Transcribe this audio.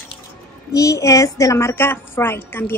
Y es de la marca Fry también.